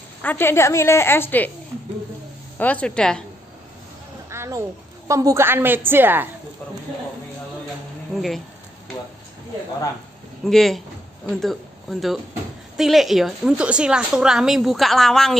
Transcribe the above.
Adek ndak milih es, Dek? Oh, sudah. Anu, pembukaan meja. Nggih. Buat orang. Nggih, untuk tilik ya, untuk silaturahmi buka lawang.